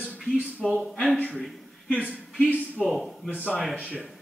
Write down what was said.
Peaceful entry, his peaceful messiahship.